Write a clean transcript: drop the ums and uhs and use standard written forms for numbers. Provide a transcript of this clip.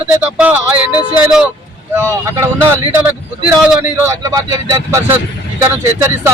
తప్ప ఆ ఎన్ఎస్యుఐలో అక్కడ ఉన్న లీడర్లకు బుద్ధి రాదు అని ఈరోజు అఖిల భారతీయ విద్యార్థి పరిషత్ ఇక్కడ నుంచి హెచ్చరిస్తా.